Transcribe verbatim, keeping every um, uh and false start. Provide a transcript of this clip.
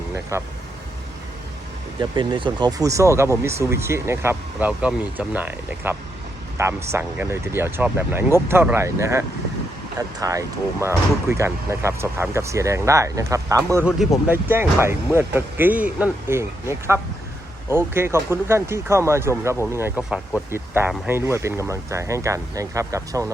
นะครับ จะเป็นในส่วนของฟูโซครับผมมิตซูบิชินะครับเราก็มีจำหน่ายนะครับ ตามสั่งกันเลยทีเดียวชอบแบบไหนงบเท่าไหร่นะฮะ ทักทายโทรมาพูดคุยกันนะครับ สอบถามกับเสี่ยแดงได้นะครับ ตามเบอร์โทรที่ผมได้แจ้งไปเมื่อตะกี้นั่นเองนะครับ โอเค ขอบคุณทุกท่านที่เข้ามาชมครับผมยังไงก็ฝากกดติดตามให้ด้วยเป็นกำลังใจให้กันนะครับกับช่อง